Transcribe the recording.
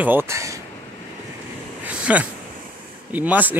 Volta. E